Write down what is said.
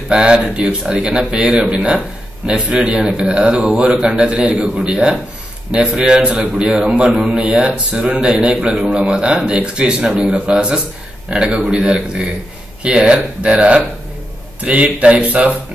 Paired tubes. அதுக்கு என்ன பேரு அப்படின்னா நெஃப்ரிடியான்னு பேரு. அதாவது ஒவ்வொரு கண்டத்திலையும் இருக்கக்கூடிய நெஃப்ரிடியான்னு சொல்லக்கூடிய ரொம்ப நுண்ணிய சுருண்ட இணைக்குழல்கள் மூலமா தான் இந்த எக்ஸ்கிரீஷன் அப்படிங்கிற ப்ராசஸ் நடக்கக்கூடியதா இருக்குது. Here there are three types of